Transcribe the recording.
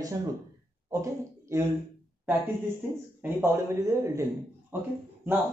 Rule. Okay, you will practice these things. Any problem will be there, will tell me. Okay, now.